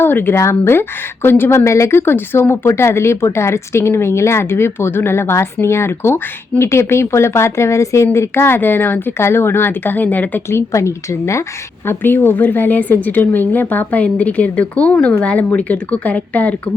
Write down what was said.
ஒரு கிராம்பு, கொஞ்சமாக மிளகு, கொஞ்சம் சோம்பு போட்டு அதிலே போட்டு அரைச்சிட்டிங்கன்னு வைங்களேன், அதுவே போதும், நல்லா வாசனையாக இருக்கும். இங்கிட்ட எப்பயும் போல் பாத்திரம் வேறு சேர்ந்துருக்கா, அதை நான் வந்து கழுவணும். அதுக்காக இந்த இடத்த க்ளீன் பண்ணிக்கிட்டு இருந்தேன். அப்படியே ஒவ்வொரு வேலையாக செஞ்சுட்டோன்னு வைங்களேன், பாப்பா எந்திரிக்கிறதுக்கும் நம்ம வேலை முடிக்கிறதுக்கும் கரெக்டாக இருக்கும்.